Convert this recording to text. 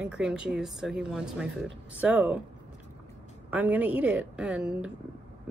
And cream cheese, so he wants my food. So I'm gonna eat it and